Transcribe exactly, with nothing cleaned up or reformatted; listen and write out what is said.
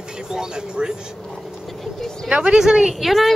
People on that bridge? Nobody's gonna, you're not.